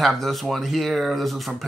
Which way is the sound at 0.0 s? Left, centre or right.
Centre.